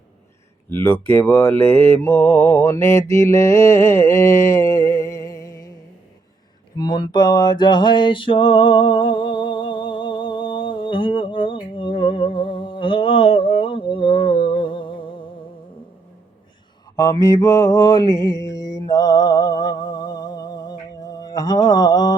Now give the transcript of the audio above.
লোকে বলে মনে দিলে মন পাওয়া যায়। আমি বলি না।